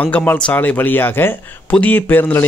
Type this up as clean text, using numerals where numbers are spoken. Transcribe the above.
மங்கம்மாள் சாலை வழியாக புதிய பேருந்து நிலையம்.